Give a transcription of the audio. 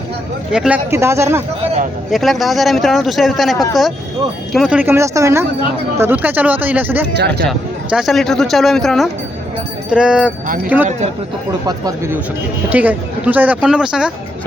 1,10,000 ना? 1,10,000 आहे मित्रांनो. दुसऱ्या वितान आहे फक्त. किंमत थोडी कमी जास्त होईल ना? तर दूध काय चालू आता येईल सध्या? 4-4. 4-4 लिटर दूध चालू आहे मित्रांनो. तर किंमत आम्ही 4-4 करतो, पुढे 5-5 बी देऊ शकतो. ठीक आहे. तर तुमचा एकदा फोन नंबर सांगा.